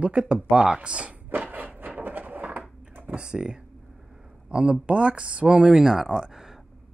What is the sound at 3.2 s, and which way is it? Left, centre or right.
Speech, right.